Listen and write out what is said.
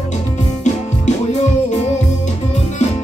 Oyo.